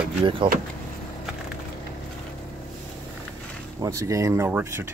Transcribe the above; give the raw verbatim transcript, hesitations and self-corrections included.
Vehicle. Once again, no rips or